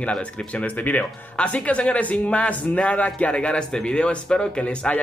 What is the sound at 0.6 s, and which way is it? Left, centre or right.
Speech, left.